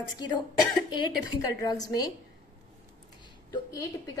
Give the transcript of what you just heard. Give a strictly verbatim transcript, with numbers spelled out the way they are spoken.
की, तो atypical drugs में तो एटिपिकल।